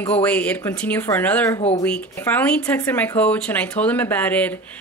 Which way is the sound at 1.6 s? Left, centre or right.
Left.